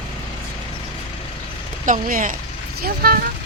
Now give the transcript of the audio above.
ตรงเนี่ย เยอะมาก